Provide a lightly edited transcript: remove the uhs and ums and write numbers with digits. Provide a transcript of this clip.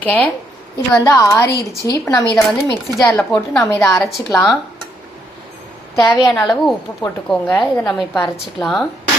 இது வந்து ஆறிடுச்சு. இப்போ நம்ம இதை வந்து மிக்சி ஜாரில் போட்டு நம்ம இதை அரைச்சிக்கலாம். தேவையான அளவு உப்பு போட்டுக்கோங்க. இதை நம்ம இப்போ அரைச்சிக்கலாம்.